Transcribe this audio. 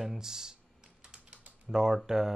Dot.